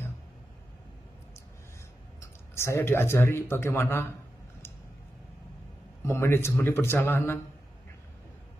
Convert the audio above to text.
Saya diajari bagaimana memanajemeni perjalanan.